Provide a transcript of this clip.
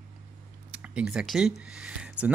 Exactly. The